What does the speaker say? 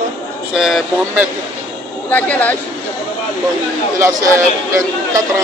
C'est Mohamed. Il a quel âge? Bon, il a ses 24 ans.